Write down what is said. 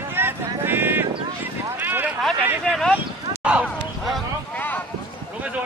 ครับจากที่เส้นครับ